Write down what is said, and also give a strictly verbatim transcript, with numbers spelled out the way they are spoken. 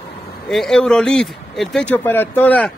Eh, Eurolid, el techo para toda.